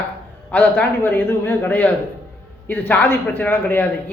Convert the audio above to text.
அதை தாண்டி வேறு எதுவுமே கிடையாது. இது சாதி பிரச்சனைலாம் கிடையாது.